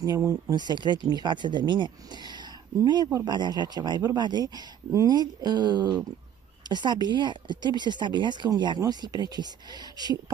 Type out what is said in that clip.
Un secret mi față de mine? Nu e vorba de așa ceva, e vorba de trebuie să stabilească un diagnostic precis. Și